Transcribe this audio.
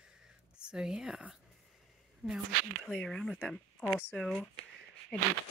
So yeah, now I can play around with them. Also, I didn't.